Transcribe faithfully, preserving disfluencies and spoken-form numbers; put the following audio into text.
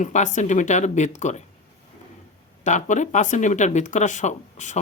পাঁচ সেন্টিমিটার ভেদ করে। তারপরে পাঁচ সেন্টিমিটার ভেদ করার।